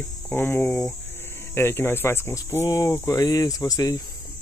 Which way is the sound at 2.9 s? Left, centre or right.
Left.